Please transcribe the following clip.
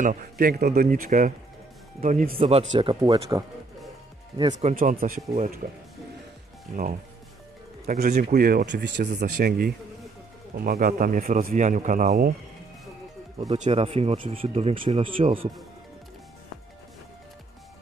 No, piękną doniczkę. Donicz, zobaczcie, jaka półeczka. Nieskończąca się półeczka. No. Także dziękuję oczywiście za zasięgi. Pomaga tam w rozwijaniu kanału, bo dociera film oczywiście do większej ilości osób.